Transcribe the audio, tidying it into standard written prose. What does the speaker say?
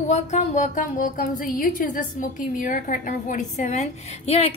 Welcome, welcome, welcome. So you choose the smoky mirror card number 47. Here I